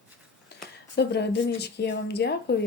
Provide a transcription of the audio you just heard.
Добре, одинички, я вам дякую.